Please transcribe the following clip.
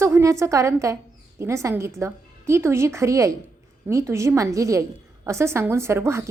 होण्याचं कारण काय? तिनं सांगितलं, ती तुझी खरी आई, मी तुझी मानलेली आई. असं सांगून सर्व हकीकत.